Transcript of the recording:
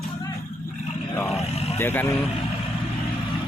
ก็เจอกัน